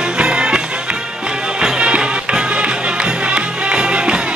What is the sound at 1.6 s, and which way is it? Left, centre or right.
Music, centre.